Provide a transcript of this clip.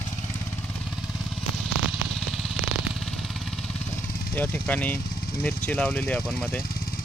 या ठिकाणी मिरची लावलेली आहे आपण मध्ये.